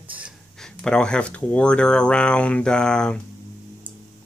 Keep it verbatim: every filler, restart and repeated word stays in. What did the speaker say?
But I'll have to order around uh,